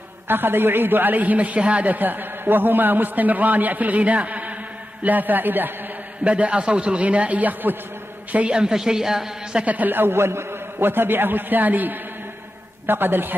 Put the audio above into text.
أخذ يعيد عليهما الشهادة وهما مستمران في الغناء، لا فائدة. بدأ صوت الغناء يخفت شيئا فشيئا، سكت الأول وتبعه الثاني، فقد.